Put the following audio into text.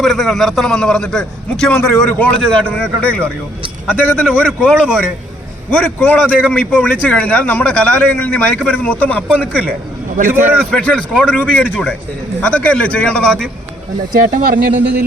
മരുന്നുകൾ നിർത്തണമെന്ന് പറഞ്ഞിട്ട് മുഖ്യമന്ത്രി ഒരു കോൾ ചെയ്തായിട്ട് നിങ്ങൾക്ക് എവിടെയെങ്കിലും അറിയോ? അദ്ദേഹത്തിന്റെ ഒരു കോള് പോരെ? ഒരു കോൾ അദ്ദേഹം ഇപ്പോൾ വിളിച്ചു കഴിഞ്ഞാൽ നമ്മുടെ കലാലയങ്ങളിൽ നിന്ന് മയക്കുമരുന്ന് മൊത്തം അപ്പം നിൽക്കില്ലേ? ഇതുപോലെ ഒരു സ്പെഷ്യൽ സ്ക്വാഡ് രൂപീകരിച്ചൂടെ? അതൊക്കെയല്ലേ ചെയ്യേണ്ടത് ആദ്യം? അല്ല, ചേട്ടൻ പറഞ്ഞിരുന്നതിൽ.